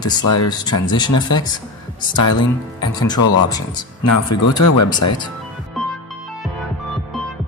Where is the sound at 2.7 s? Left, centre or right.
Centre.